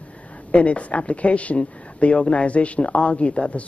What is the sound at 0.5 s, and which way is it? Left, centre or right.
Speech, left.